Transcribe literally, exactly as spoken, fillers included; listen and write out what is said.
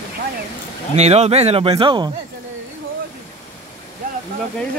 Ni dos veces lo pensó, vos. Lo que dice.